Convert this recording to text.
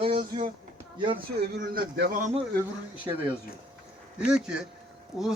Yazıyor. Yarısı öbüründe devamı öbür şeyde yazıyor. Diyor ki.